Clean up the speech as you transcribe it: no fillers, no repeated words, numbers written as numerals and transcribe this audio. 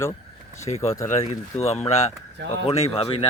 সেই কথাটা কিন্তু আমরা কখনোই ভাবি না।